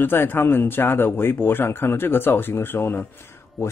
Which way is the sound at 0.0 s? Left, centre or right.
Left.